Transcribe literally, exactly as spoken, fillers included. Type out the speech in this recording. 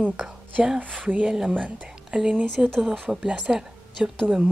Cinco. Ya fui el amante. Al inicio todo fue placer. Yo obtuve